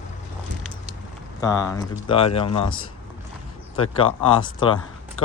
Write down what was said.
Так, далі у нас така Astra.